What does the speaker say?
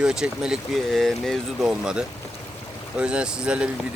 Çekmelik bir mevzu da olmadı. O yüzden sizlerle bir video